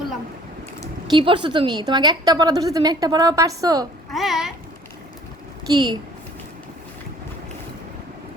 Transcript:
বললাম। কি পড়ছো তুমি? তোমাকে একটা পড়া ধরছো, তুমি একটা পড়াও পারছো? হ্যাঁ। কি?